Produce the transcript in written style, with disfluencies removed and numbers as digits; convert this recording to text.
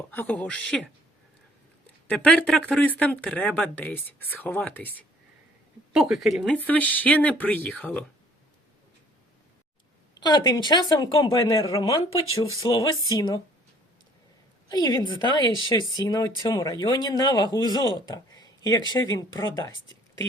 А кого ж ще? Тепер трактористам треба десь сховатись, поки керівництво ще не приїхало. А тим часом комбайнер Роман почув слово "сіно". І він знає, що сіно у цьому районі на вагу золота. І якщо він продасть.